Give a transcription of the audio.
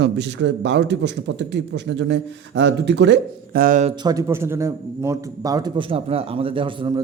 বিশেষ করে 12টি প্রশ্ন, প্রত্যেকটি প্রশ্নের জন্য দুটি করে, 6টি প্রশ্নের জন্য মোট 12টি প্রশ্ন আপনারা আমাদের দেওয়া হোয়াটসঅ্যাপ নম্বরে।